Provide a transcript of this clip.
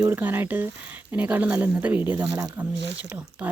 കൊടുക്കാനായിട്ട് ഇതിനേക്കാളും നല്ല ഇന്നത്തെ വീഡിയോ ഇത് അങ്ങോട്ട് ആക്കാമെന്ന് വിചാരിച്ചു കേട്ടോ.